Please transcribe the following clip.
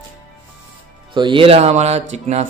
तो ये रहा हमारा चिकना।